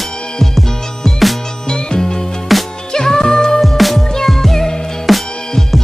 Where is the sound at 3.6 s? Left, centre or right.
Centre.